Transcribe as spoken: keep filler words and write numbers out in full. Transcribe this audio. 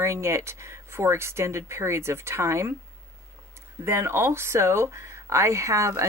It for extended periods of time. Then also I have